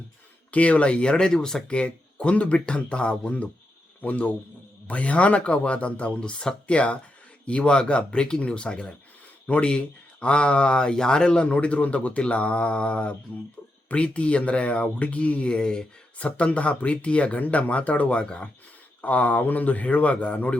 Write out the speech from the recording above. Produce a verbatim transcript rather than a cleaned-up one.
ಕೇವಲ ಎರಡೇ ದಿವಸಕ್ಕೆ ಕೊಂದು ಬಿಟ್ಟಂತಹ ಒಂದು ಒಂದು ಭಯಾನಕವಾದಂಥ ಒಂದು ಸತ್ಯ ಇವಾಗ ಬ್ರೇಕಿಂಗ್ ನ್ಯೂಸ್ ಆಗಿದೆ ನೋಡಿ. ಆ ಯಾರೆಲ್ಲ ನೋಡಿದರು ಅಂತ ಗೊತ್ತಿಲ್ಲ. ಆ ಪ್ರೀತಿ ಅಂದರೆ ಆ ಹುಡುಗಿ ಸತ್ತಂತಹ ಪ್ರೀತಿಯ ಗಂಡ ಮಾತಾಡುವಾಗ, ಅವನೊಂದು ಹೇಳುವಾಗ ನೋಡಿ.